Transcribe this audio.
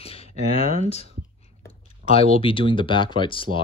And I will be doing the back right slot.